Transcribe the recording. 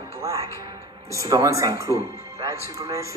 Black. Superman, c'est un clone. Bad Superman.